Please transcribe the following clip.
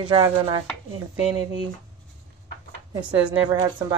Drives an Infiniti. It says never had somebody.